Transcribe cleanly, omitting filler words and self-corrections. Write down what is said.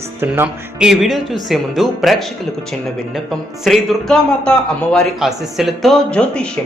ఇస్తున్నాం. ఈ వీడియో చూసే ముందు ప్రేక్షకులకు చిన్న విన్నపం. శ్రీ దుర్గామాత అమ్మవారి ఆశీస్సులతో జ్యోతిష్యం.